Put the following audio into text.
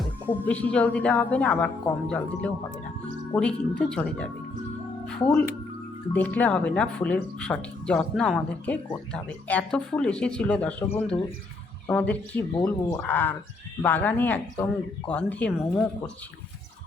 খুব বেশি জল দিলে হবে না, আবার কম জল দিলেও হবে না, কড়ি কিন্তু ঝরে যাবে। ফুল দেখলে হবে না, ফুলের সঠিক যত্ন আমাদেরকে করতে হবে। এত ফুল এসেছিল দর্শক বন্ধু, তোমাদের কি বলবো, আর বাগানে একদম গন্ধে মোমো করছিল।